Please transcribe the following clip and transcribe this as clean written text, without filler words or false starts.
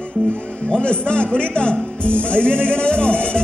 ¿Dónde está, Curita? Ahí viene el ganadero.